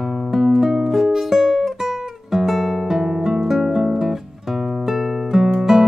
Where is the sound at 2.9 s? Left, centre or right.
Centre.